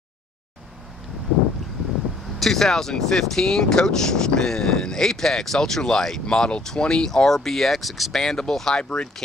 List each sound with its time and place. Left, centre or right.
2.3 s speech: centre
8.2 s speech: centre